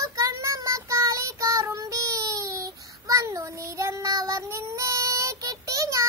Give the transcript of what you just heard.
കണ്ണമ്മ കാളി കറുമ്പി വന്നു നിരന്നവർ നിന്നേ കെട്ടി.